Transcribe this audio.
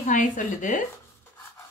Hi சொல்லுது.